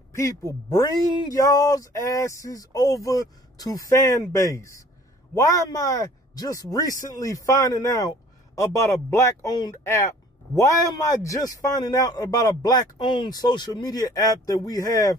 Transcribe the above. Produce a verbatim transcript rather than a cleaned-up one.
People, bring y'all's asses over to Fanbase. Why am I just recently finding out about a black-owned app? Why am I just finding out about a black-owned social media app that we have?